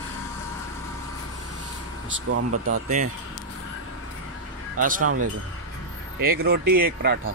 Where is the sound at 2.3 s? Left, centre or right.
Right.